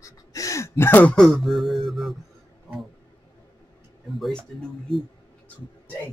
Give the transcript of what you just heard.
No, but for real though. Embrace the new you today.